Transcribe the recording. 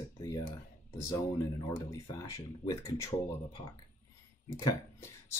The zone in an orderly fashion with control of the puck. Okay, so.